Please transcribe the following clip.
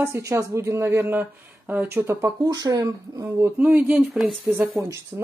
Сейчас будем, наверное, что-то покушаем. Вот. Ну и день, в принципе, закончится.